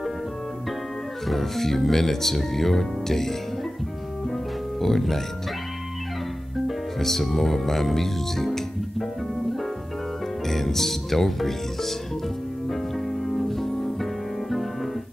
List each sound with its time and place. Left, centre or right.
1.2 s speech: centre
4.7 s speech: centre
7.0 s speech: centre
10.5 s speech: centre
12.6 s music: centre